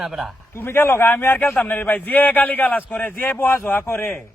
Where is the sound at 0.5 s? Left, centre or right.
Left.